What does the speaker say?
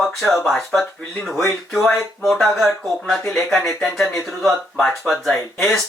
पक्ष भाजपात विलीन होईल किंवा एक मोठा गट कोकणातील एका नेत्यांच्या नेतृत्वात भाजपात जाईल. हे.